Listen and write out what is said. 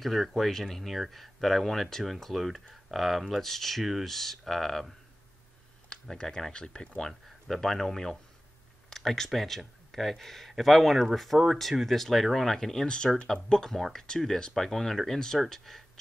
Equation in here that I wanted to include. Let's choose, I think I can actually pick one, the binomial expansion. Okay. If I want to refer to this later on, I can insert a bookmark to this by going under Insert,